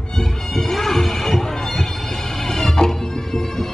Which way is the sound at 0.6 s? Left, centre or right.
Centre.